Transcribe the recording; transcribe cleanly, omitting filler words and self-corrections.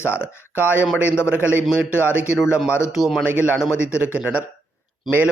காயமடைந்தவர்களை மீட்டு அருகிலுள்ள மருத்துவமனையில் அனுமதித்திருக்கின்றனர். மேலும்.